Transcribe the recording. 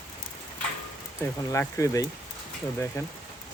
তো এখন লাকড়ি দেই। তো দেখেন।